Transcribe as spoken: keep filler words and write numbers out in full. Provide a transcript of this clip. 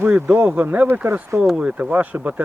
Ви довго не використовуєте, ваші батареї.